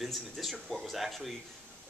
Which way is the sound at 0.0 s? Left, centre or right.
Centre.